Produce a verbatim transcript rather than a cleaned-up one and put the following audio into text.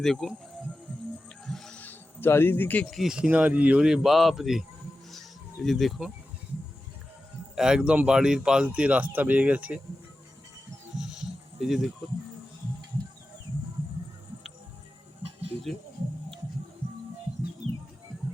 দেখুন চারিদিকে কি সিনারি, ওরে বাপ রে। এই যে দেখুন একদম বাড়ির পাশ দিয়ে রাস্তা বেয়ে গেছে। এই যে দেখুন, এই যে।